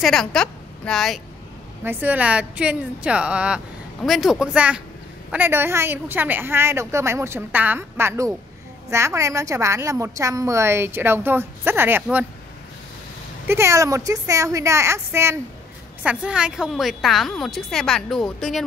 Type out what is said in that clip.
Xe đẳng cấp. Đấy. Ngày xưa là chuyên chở nguyên thủ quốc gia. Con này đời 2002, động cơ máy 1.8, bản đủ. Giá con em đang chào bán là 110 triệu đồng thôi, rất là đẹp luôn. Tiếp theo là một chiếc xe Hyundai Accent sản xuất 2018, một chiếc xe bản đủ tư nhân.